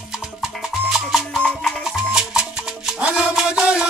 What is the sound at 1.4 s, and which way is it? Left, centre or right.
Music, centre.